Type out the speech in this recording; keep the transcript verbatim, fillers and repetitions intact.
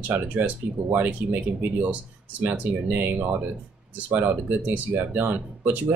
Try to address people why they keep making videos dismantling your name, all the despite all the good things you have done. But you